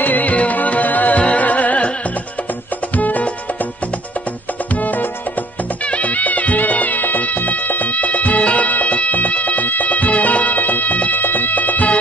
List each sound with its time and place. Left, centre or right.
0.0 s music: left
3.0 s music: left
5.9 s music: left